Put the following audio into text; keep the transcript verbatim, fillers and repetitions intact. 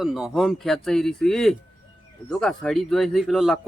નહોમ ખેંચાઈ રહી છે. જો કા સડી જોઈ છે પેલો લકો.